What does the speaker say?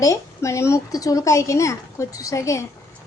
মানে মুখ তো চুলকায় কি না কচু শাকে।